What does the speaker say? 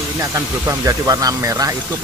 Ini akan berubah menjadi warna merah itu.